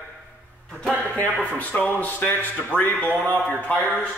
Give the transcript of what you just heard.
Protect the camper from stones, sticks, debris blowing off your tires.